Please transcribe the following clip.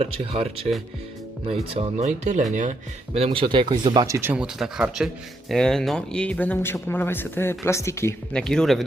Harczy, harczy. No i co? No i tyle, nie? Będę musiał to jakoś zobaczyć, czemu to tak harczy. No i będę musiał pomalować sobie te plastiki, jak i rurę.